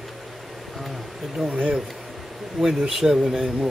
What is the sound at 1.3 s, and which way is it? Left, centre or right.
Speech, right.